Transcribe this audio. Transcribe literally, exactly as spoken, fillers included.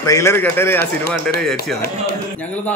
Trailer കേട്ടേ ആ cinema കണ്ടേ വിചാരിച്ചാണ്. ഞങ്ങൾ.